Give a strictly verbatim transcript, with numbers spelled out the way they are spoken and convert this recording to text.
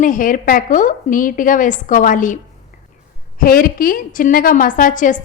Hair pack నీట్గా వేసుకోవాలి. హెయిర్కి చిన్నగా మసాజ్ చేస్తూ.